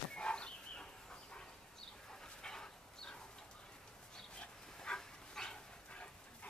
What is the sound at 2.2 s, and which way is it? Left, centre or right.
Dog, centre.